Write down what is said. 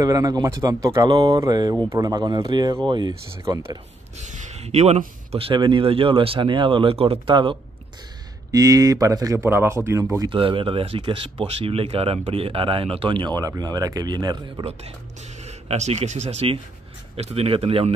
Verano, como ha hecho tanto calor, hubo un problema con el riego y se secó entero. Y bueno, pues he venido yo, lo he saneado, lo he cortado y parece que por abajo tiene un poquito de verde, así que es posible que ahora en otoño o la primavera que viene rebrote. Así que si es así, esto tiene que tener ya un